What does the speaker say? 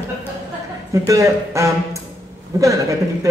Kita bukan nak kata kita.